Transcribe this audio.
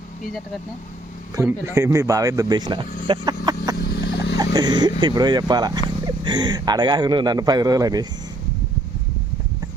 Fee ఎట్ట కట్టినా? మీ బావే దెబ్బేసిన. ఇప్పుడు చెప్పాలా, అడగాకు నువ్వు నన్ను 10 రోజులని.